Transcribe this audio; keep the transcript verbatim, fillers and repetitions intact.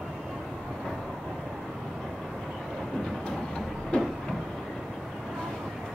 (no speech)